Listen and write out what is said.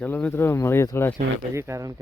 ચલો મિત્રો, મળીએ થોડા સમય પછી, કારણ કે.